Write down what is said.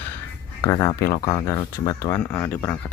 Kereta api lokal Garut Cibatuan diberangkatkan.